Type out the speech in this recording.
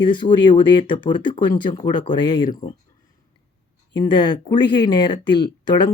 இது சூரிய உதயத்தை பொறுத்து கொஞ்சம் கூட குறைய இருக்கும். இந்த குளிகை நேரத்தில் தொடங்கும்.